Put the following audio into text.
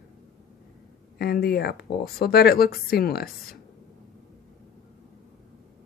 and the apple so that it looks seamless.